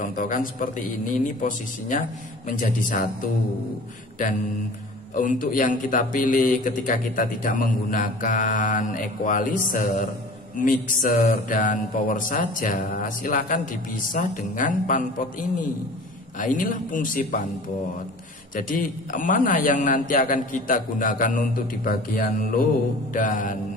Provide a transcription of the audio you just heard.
Contohkan seperti ini posisinya menjadi satu. Dan untuk yang kita pilih ketika kita tidak menggunakan equalizer, mixer, dan power saja, silakan dipisah dengan panpot ini. Nah, inilah fungsi panpot. Jadi mana yang nanti akan kita gunakan untuk di bagian low dan